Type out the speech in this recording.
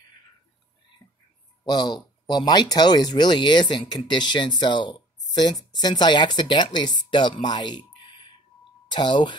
Well, my toe really is in condition, so since I accidentally stubbed my toe.